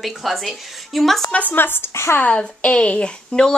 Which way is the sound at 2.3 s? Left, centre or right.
Left.